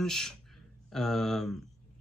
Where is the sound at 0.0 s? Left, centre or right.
Centre.